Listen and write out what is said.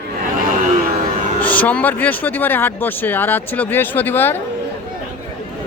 সোমবার বৃহস্পতিবারে হাট বসে, আর আজ ছিল বৃহস্পতিবার।